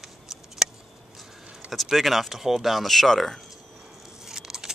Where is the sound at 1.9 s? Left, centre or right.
Centre.